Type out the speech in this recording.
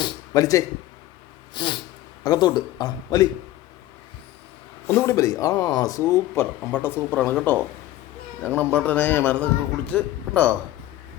വലിച്ചേ അകത്തോട്ട്. ആ വലി, ഒന്നുകൂടി വലി. ആ സൂപ്പർ, അമ്പാട്ട സൂപ്പറാണ് കേട്ടോ. ഞങ്ങൾ അമ്പാട്ടനെ മരുന്നൊക്കെ കുടിച്ച് കേട്ടോ.